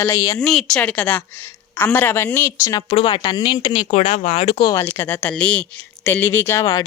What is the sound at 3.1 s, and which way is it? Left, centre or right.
Speech, left.